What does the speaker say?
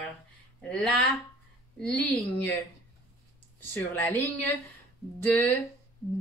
La ligne. Sur la ligne de.